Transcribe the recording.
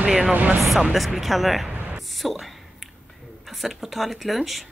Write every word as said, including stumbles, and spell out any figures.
Blir det nog mössan, det ska bli kallare. Så. Passade på att ta lite lunch.